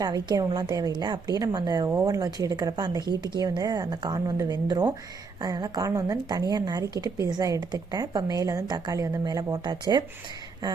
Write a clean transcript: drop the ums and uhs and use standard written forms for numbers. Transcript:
அவிக்கணும்லாம் தேவையில்லை. அப்படியே நம்ம அந்த ஓவனில் வச்சு எடுக்கிறப்ப அந்த ஹீட்டுக்கே வந்து அந்த கார்ன் வந்து வெந்துடும். அதனால் கார்ன் வந்து தனியாக நறுக்கிட்டு பீஸாக எடுத்துக்கிட்டேன். இப்போ மேலே வந்து தக்காளி வந்து மேலே போட்டாச்சு.